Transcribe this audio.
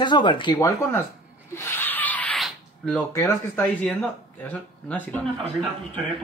Eso, Bert, que igual con las loqueras que está diciendo, eso no es cilantro.